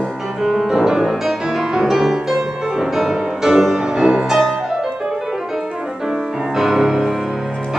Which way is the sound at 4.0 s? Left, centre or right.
Centre.